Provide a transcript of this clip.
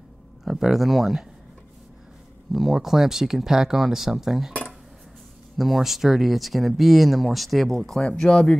are better than one. The more clamps you can pack onto something, the more sturdy it's going to be and the more stable a clamp job you're